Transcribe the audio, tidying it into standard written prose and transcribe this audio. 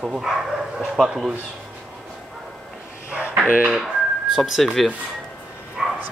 Por favor, as quatro luzes. Só pra você ver.